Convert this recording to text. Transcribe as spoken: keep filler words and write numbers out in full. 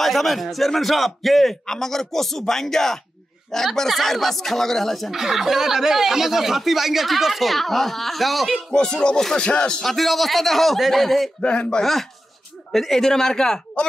ভাই থামেন চেয়ারম্যান সাহেব, কে আমাদের কচু ভাঙ্গা একবার চার পাঁচ খেলা করে হেলাইছেন। আমাদের ছাতি ভাঙ্গা কি করছো? দেখো কচুর অবস্থা শেষ, ছাতির অবস্থা দেখো। দেখেন ভাই, এই দুটো মার্কা।